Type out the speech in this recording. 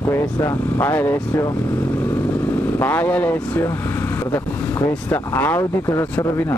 Questa, vai Alessio, vai Alessio. Guarda questa Audi cosa ci ha rovinato.